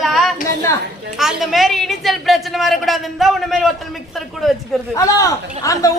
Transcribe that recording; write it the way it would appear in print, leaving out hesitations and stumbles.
என்ன? அந்த மாதிரி இனிச்சல் பிரச்சனை வரக்கூடாதுன்னு தான் உன்ன மாதிரி ஒருத்தர் மிக்சர் கூட வச்சுக்கிறது. ஹலோ, அந்த.